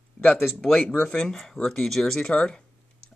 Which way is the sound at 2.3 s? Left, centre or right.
Centre.